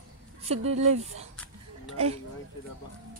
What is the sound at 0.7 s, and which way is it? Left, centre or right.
Speech, centre.